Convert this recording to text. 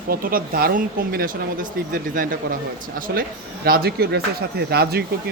কতটা দারুণ কম্বিনেশনের মধ্যে স্লিভসের ডিজাইনটা করা হয়েছে। আসলে রাজকীয় ড্রেসের সাথে রাজকীয়।